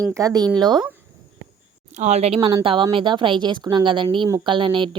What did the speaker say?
ఇంకా దీనిలో ఆల్రెడీ మనం తవా మీద ఫ్రై చేసుకున్నాం కదండి ఈ ముక్కలు అనేటివి.